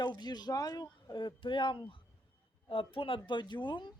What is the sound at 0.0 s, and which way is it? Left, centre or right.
Speech, left.